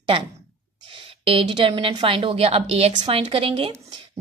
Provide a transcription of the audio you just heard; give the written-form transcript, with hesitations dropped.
10। A determinant find हो गया। अब ए एक्स फाइंड करेंगे।